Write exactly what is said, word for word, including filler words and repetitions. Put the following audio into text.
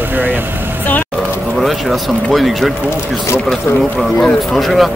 Here I am. Dobro večer, ja sam bojnik Željko Vuk iz Operativne uprave Glavnog stožera.